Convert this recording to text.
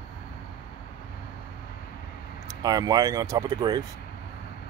I am lying on top of the grave.